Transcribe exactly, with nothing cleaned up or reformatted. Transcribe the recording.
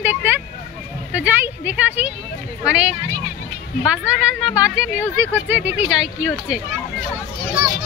দেখতে। তো যাই দেখে আসি, মানে বাজনা টাজনা বাজছে, মিউজিক হচ্ছে, দেখি যাই কি হচ্ছে।